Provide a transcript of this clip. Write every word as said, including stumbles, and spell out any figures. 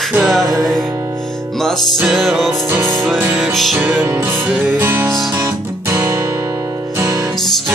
Cry my self-affliction face.